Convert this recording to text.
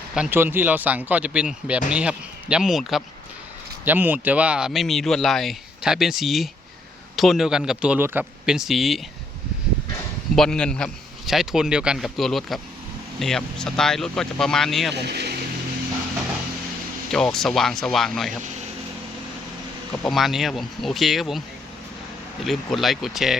กันชนที่เราสั่งก็จะเป็นแบบนี้ครับย้ำหมุดครับ ย้ำหมุดแต่ว่าไม่มีลวดลายใช้เป็นสี โทนเดียวกันกับตัวรถครับ เป็นสี บอลเงินครับ ใช้โทนเดียวกันกับตัวรถครับ นี่ครับสไตล์รถก็จะประมาณนี้ครับผม จะออกสว่างสว่างหน่อยครับ ก็ประมาณนี้ครับผมโอเคครับผม อย่าลืมกดไลค์กดแชร์